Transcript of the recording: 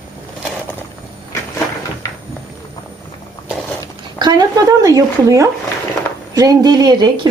Kaynatmadan da yapılıyor. Rendeleyerek.